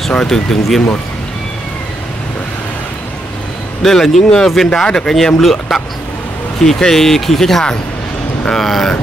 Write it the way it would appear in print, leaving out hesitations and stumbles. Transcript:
Soi từng viên một. Đây là những viên đá được anh em lựa tặng khi khách hàng.